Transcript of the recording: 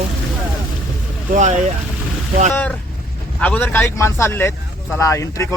तो आहे तो. तर अगोदर काही माणसं आलेले आहेत, चला एंट्री करू.